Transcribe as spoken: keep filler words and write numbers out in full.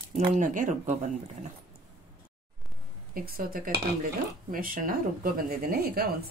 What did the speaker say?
ನುಣ್ಣಗೆ ರುಬ್ಕೊ ಬಂದ್ಬಿಡೋಣ. ಈಗ ಸೌತೆಕಾಯಿ ತಂಬಳಿದು ಮಿಶ್ರಣ ರುಬ್ಕೊ ಬಂದಿದ್ದೀನಿ. ಈಗ ಒಂದು.